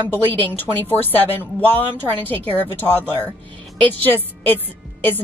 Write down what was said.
I'm bleeding 24/7 while I'm trying to take care of a toddler. It's just, it's